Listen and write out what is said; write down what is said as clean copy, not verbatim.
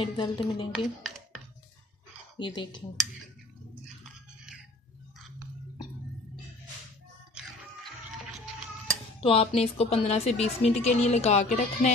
Result मिलेंगे। ये देखें, तो आपने इसको 15 से 20 मिनट के लिए लगा के रखना है।